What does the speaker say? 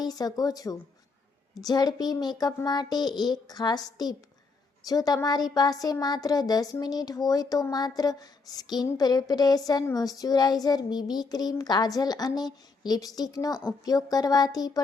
શકો છો. ઝડપી મેકઅપ માટે એક ખાસ ટીપ: જો તમારી પાસે માત્ર 10 મિનિટ હોય તો માત્ર skin preparation, moisturizer, BB cream, કાજલ અને લિપસ્ટિકનો ઉપયોગ કરવાથી પણ.